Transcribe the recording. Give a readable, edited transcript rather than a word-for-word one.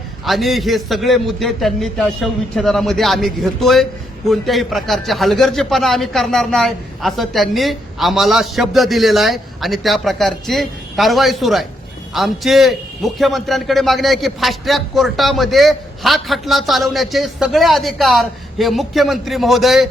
आणि हे सगळे मुद्दे त्यांनी त्या शवविच्छेदनामध्ये आम्ही घेतोय, कोणत्याही प्रकारचे हलगर्जीपणा आम्ही करणार नाही असं त्यांनी आम्हाला शब्द दिलेला आहे आणि त्या प्रकारची कारवाई सुरू आहे. आमचे मुख्यमंत्र्यांकडे मागणी आहे की फास्ट ट्रॅक कोर्टामध्ये हा खटला चालवण्याचे सगळे अधिकार हे मुख्यमंत्री महोदय.